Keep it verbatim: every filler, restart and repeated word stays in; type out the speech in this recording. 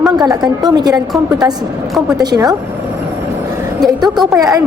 Menggalakkan pemikiran komputasi, komputasional, iaitu keupayaan.